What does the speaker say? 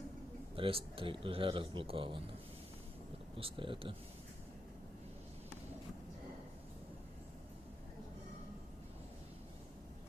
Пристрій вже розблоковано. Пропустити.